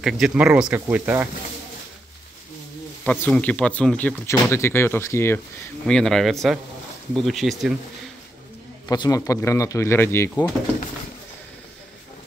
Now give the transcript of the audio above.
Как Дед Мороз какой-то, а. Подсумки, подсумки. Причем вот эти койотовские мне нравятся, буду честен. Подсумок под гранату или радейку.